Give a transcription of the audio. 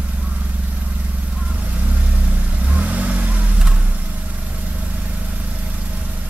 (no speech)